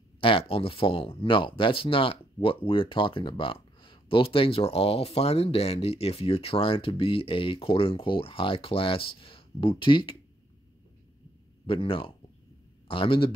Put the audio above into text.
app on the phone. No, that's not what we're talking about. Those things are all fine and dandy if you're trying to be a quote unquote high class boutique. But no, I'm in the